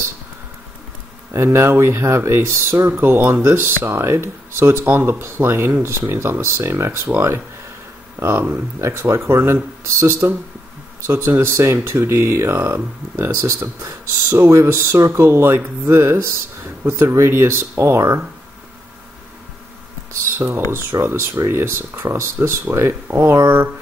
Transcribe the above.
And now we have a circle on this side, so it's on the plane, just means on the same XY coordinate system. So it's in the same 2D system. So we have a circle like this with the radius r. So let's draw this radius across this way. R.